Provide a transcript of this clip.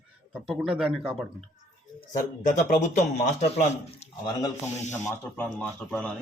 తప్పకుండా దాన్ని కాపాడుకుంటాం. సార్, గత ప్రభుత్వం మాస్టర్ ప్లాన్, వరంగల్కి సంబంధించిన మాస్టర్ ప్లాన్ అని.